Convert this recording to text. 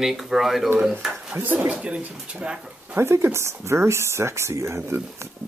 Unique varietal, and I think getting some tobacco. I think it's very sexy.